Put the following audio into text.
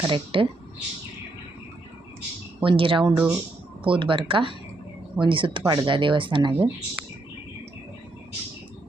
Correct. ಒಂಜಿ round ಪೋದು ಬರ್ಕ, ಒಂಜಿ ಸುತ್ತು ಪಾಡ್ಗ ದೇವಸ್ಥಾನಗ್.